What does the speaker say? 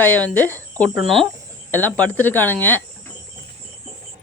வந்து கூட்டணும். எல்லாம் படுத்துருக்கானுங்க.